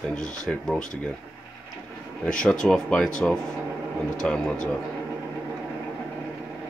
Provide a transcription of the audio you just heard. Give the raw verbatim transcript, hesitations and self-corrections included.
Then just hit roast again. And it shuts off by itself when the time runs out.